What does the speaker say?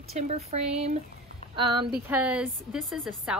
Timber frame because this is a